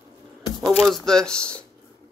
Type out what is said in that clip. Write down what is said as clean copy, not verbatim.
What was this?